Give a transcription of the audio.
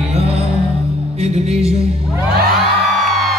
Love Indonesia.